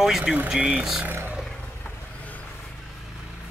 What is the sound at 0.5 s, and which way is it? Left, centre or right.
Speech, centre.